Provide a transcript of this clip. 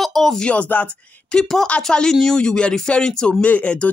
Obvious that people actually knew you were referring to May Edochie.